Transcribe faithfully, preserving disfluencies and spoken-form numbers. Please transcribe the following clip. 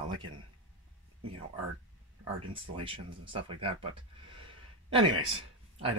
Like in, you know, art, art installations and stuff like that. But anyways, I